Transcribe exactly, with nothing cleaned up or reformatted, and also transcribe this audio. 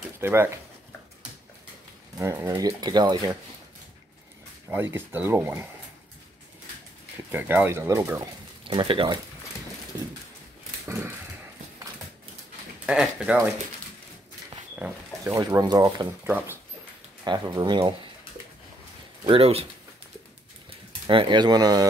Stay back. Alright, I'm gonna get Kigali here. Oh, you get the little one. Kigali's a little girl. Come here, Kigali. Eh, Kigali. Yeah, she always runs off and drops half of her meal. Weirdos. Alright, you guys wanna